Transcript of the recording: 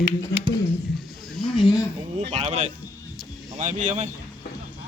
ยังไม่เหลือ ง่ายฮะ โอ้โหป่าไปเลย เอาไหมพี่เอาไหม